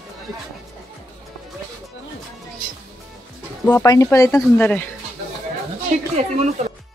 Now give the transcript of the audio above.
वहाँ पाइनएप्पल इतना सुंदर है।